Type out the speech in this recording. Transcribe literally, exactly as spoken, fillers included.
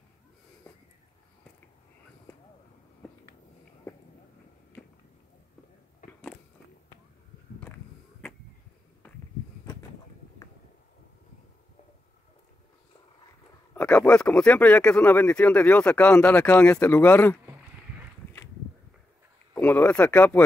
Acá pues, como siempre, ya que es una bendición de Dios acá andar acá en este lugar. Como lo ves acá, pues.